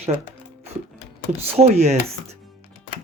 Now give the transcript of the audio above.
No co jest?